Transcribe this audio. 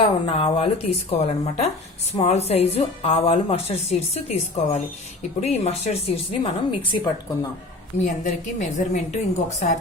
ఉన్న ఆవాలు తీసుకోవాలన్నమాట. స్మాల్ సైజు ఆవాలు, మస్టర్డ్ సీడ్స్ తీసుకోవాలి. ఇప్పుడు ఈ మస్టర్డ్ సీడ్స్ని మనం మిక్సీ పట్టుకుందాం. మీ అందరికీ మెజర్మెంట్ ఇంకొకసారి.